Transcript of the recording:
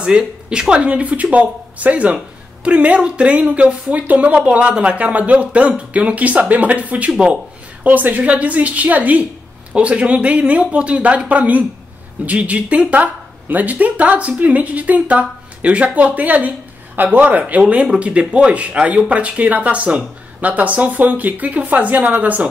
Escolinha de futebol, 6 anos. Primeiro treino que eu fui, tomei uma bolada na cara, mas doeu tanto que eu não quis saber mais de futebol. Ou seja, eu já desisti ali. Ou seja, eu não dei nem oportunidade para mim de tentar, né? De tentar, simplesmente de tentar. Eu já cortei ali. Agora, eu lembro que depois, aí eu pratiquei natação. Natação foi o quê? O que que eu fazia na natação?